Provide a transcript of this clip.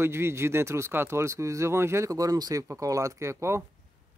Foi dividido entre os católicos e os evangélicos, agora não sei para qual lado que é qual.